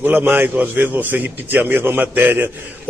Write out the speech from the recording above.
Mais, ou às vezes você repetir a mesma matéria.